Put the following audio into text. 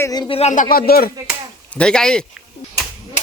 রিম্পির রান্দা কত দূর দেখাই।